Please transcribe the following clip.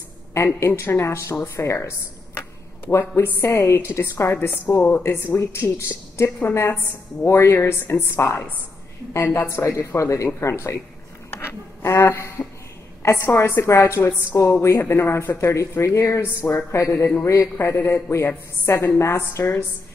and International Affairs. What we say to describe the school is we teach diplomats, warriors, and spies. And that's what I do for a living currently. As far as the graduate school, we have been around for 33 years. We're accredited and reaccredited. We have 7 masters.